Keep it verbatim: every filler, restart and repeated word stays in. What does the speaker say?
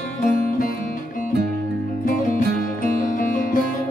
(no speech)